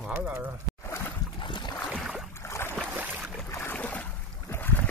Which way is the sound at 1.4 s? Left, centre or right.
Left.